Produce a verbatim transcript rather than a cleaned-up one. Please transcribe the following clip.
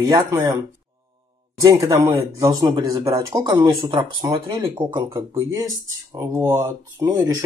Приятные. День, когда мы должны были забирать кокон, мы с утра посмотрели, кокон как бы есть, вот, ну и решили.